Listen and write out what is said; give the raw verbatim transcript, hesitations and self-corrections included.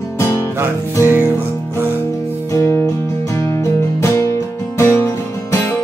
Na die vuur wat brand.